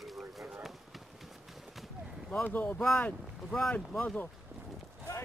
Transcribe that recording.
Muzzle, O'Brien, O'Brien, muzzle.